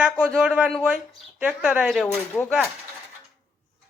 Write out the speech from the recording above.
ટાંકો જોડવાનું હોય, ટ્રેક્ટર આયરે હોય ગોગા.